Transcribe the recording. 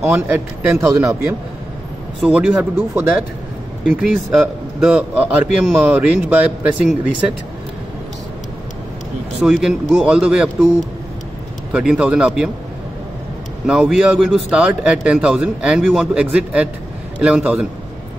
On at 10,000 RPM. So what do you have to do for that? Increase the RPM range by pressing reset. So you can go all the way up to 13,000 RPM. Now we are going to start at 10,000 and we want to exit at 11,000.